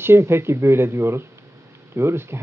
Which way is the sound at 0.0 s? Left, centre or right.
Right.